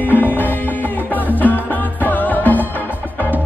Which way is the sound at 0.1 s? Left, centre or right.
Left.